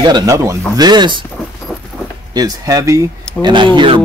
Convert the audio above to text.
Got another one. This is heavy, and I hear